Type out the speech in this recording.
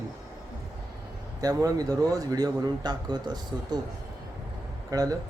त्यामुळं मी दररोज व्हिडिओ बनवून टाकत असतो तो, कळालं?